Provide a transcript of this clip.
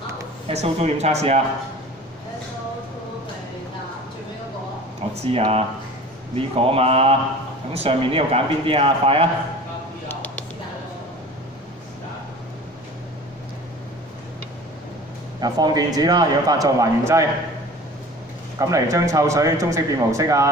SO2 點測試啊？ SO2 咪答最尾嗰個。我知啊，呢個啊嘛。咁上面呢度揀邊啲啊？快啊！嗱，放電子啦，氧化作還原劑。咁嚟將臭水中色變無色啊！